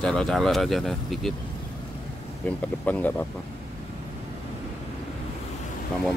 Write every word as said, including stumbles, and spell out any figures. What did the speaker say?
Calar-calar aja deh dikit. Bemper depan nggak apa-apa. Namun.